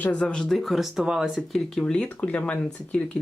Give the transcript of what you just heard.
Вже завжди користувалася тільки влітку. Для мене це тільки.